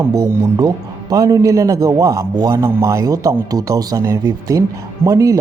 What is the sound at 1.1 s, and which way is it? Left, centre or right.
Speech, right.